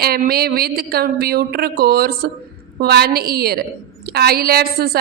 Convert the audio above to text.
MA with computer course 1 year, IELTS.